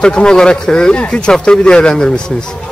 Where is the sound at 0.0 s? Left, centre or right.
Centre.